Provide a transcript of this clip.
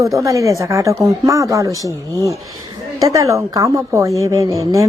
သုံးသပ်လိုက်တဲ့စကားတကုံမှားသွားလို့ရှိရင်တက်တက်လုံးခေါင်းမဖော်ရေးပဲနဲ့နာ